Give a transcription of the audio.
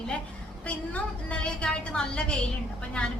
അപ്പൊ ഇന്നും ഇന്നലെയൊക്കെ ആയിട്ട് നല്ല വെയിലുണ്ട്. അപ്പൊ ഞാൻ